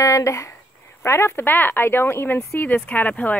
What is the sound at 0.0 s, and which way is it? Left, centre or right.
Speech, left.